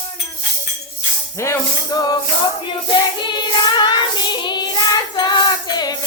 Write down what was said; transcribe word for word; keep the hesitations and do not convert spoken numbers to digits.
હે હું તો ગોપ્યું ભેગી રામી રાસ. તે.